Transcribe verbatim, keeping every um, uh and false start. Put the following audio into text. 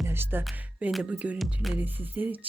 Paylaştı. Ben de bu görüntüleri sizler için.